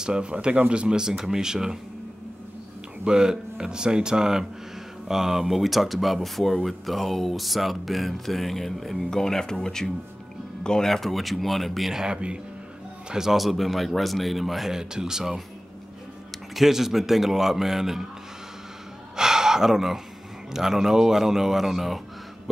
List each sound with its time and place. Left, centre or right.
0.0 s speech: centre
3.1 s speech: centre
11.9 s speech: centre
13.1 s speech: centre
16.5 s speech: centre
19.1 s a sound: centre
20.5 s speech: centre